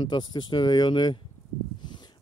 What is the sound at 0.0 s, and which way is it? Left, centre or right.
Speech, left.